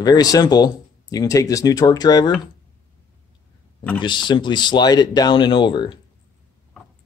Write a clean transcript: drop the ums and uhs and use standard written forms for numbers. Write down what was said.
Very simple. You can take this new torque driver and just simply slide it down and over.